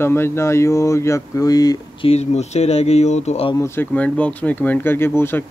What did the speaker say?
समझ ना आई हो या कोई चीज़ मुझसे रह गई हो तो आप मुझसे कमेंट बॉक्स में कमेंट करके पूछ सकते।